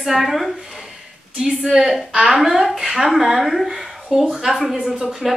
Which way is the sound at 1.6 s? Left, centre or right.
Centre.